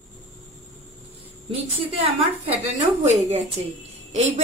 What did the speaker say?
মিক্সিতে আমার ফেটানো হয়ে গেছে। এইবার।